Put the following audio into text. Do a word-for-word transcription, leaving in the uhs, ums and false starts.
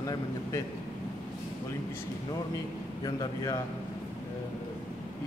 Najmanje pet olimpijskih normi i onda bi ja e,